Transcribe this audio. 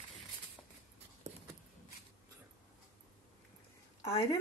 Item.